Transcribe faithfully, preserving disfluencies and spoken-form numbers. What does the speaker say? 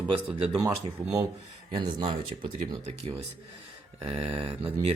Особисто для домашніх умов я не знаю, чи потрібно такі ось е, надмірні.